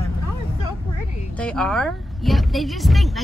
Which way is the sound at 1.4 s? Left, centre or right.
Centre.